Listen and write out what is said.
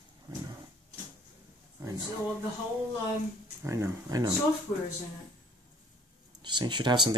I know. I know. It's all the whole I know. I know. software is in it. Just saying you should have something.